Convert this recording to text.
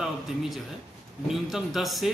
उद्यमी जो है न्यूनतम 10 से